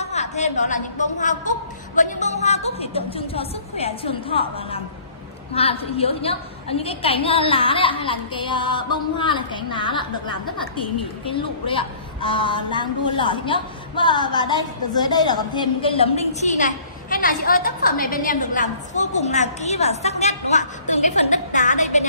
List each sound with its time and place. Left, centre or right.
0.0 s a woman's voice: centre
11.3 s a woman's voice: centre
20.9 s a sound: left